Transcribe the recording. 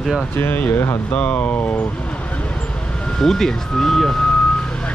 今天也喊到5:11啊。